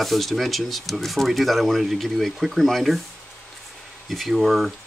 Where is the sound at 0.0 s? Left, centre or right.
Centre.